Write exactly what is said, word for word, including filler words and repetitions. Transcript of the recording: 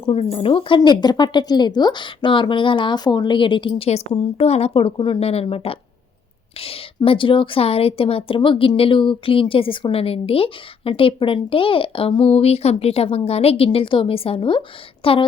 ఉన్నాను. కానీ నిద్ర పట్టట్లేదు. నార్మల్గా అలా ఫోన్లో ఎడిటింగ్ చేసుకుంటూ అలా పడుకుని ఉన్నాను అనమాట. మధ్యలో ఒకసారి అయితే మాత్రము గిన్నెలు క్లీన్ చేసేసుకున్నానండి. అంటే ఎప్పుడంటే మూవీ కంప్లీట్ అవ్వంగానే గిన్నెలు తోమేశాను. తర్వాత.